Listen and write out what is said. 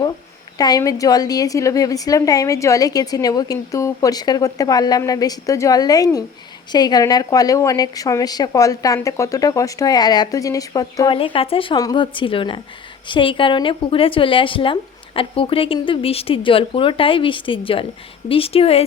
টাইমের জল দিয়েছিল, ভেবেছিলাম টাইমের জলে কেচে নেব, কিন্তু পরিষ্কার করতে পারলাম না, বেশি তো জল দেয়নি সেই কারণে। আর কলেও অনেক সমস্যা, কল টানতে কতটা কষ্ট হয়, আর এত জিনিসপত্র কলে কাচা সম্ভব ছিল না, সেই কারণে পুকুরে চলে আসলাম। আর পুকুরে কিন্তু বৃষ্টির জল, পুরোটাই বৃষ্টির জল, বৃষ্টি হয়ে।